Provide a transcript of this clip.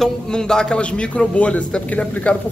Então não dá aquelas micro bolhas, até porque ele é aplicado por